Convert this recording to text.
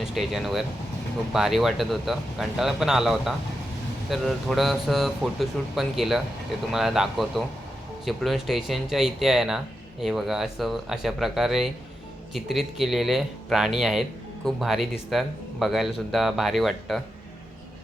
स्टेशनवर. खूप भारी वाटत होतं, कंटाळा पण आला होता. तर थोडंसं फोटोशूट पण केलं, ते तुम्हाला दाखवतो. चिपळूण स्टेशनच्या इथे आहे ना, हे बघा, असं अशा प्रकारे चित्रित केलेले प्राणी आहेत. खूप भारी दिसतात, बघायलासुद्धा भारी वाटतं.